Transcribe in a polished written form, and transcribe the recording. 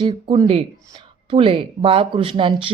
कुंडी, फुले, बाळकृष्णांची.